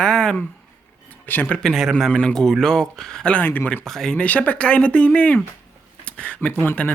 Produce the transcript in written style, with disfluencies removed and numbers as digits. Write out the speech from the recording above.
Siyempre, pinahiram namin ng gulok. Alam nga, hindi mo rin pakainin. Siyempre, kain na din eh. May pumunta na.